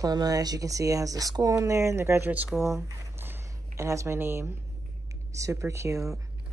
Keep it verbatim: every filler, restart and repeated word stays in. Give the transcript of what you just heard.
Diploma, as you can see, it has the school in there, and the graduate school. It has my name. Super cute.